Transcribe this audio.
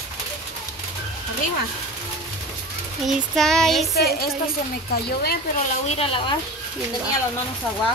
Arriba. Ahí está, ahí Esta se me cayó, ve, pero la voy a ir a lavar. Tenía las manos aguadas.